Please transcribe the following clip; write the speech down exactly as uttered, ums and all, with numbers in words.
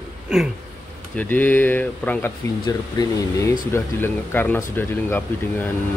Jadi perangkat fingerprint ini sudah dilengkapi, karena sudah dilengkapi dengan